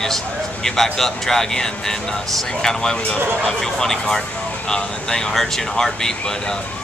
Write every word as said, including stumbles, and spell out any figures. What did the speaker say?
Just get back up and try again. And uh, same kind of way with a, a Fuel Funny car. Uh, that thing will hurt you in a heartbeat, but uh,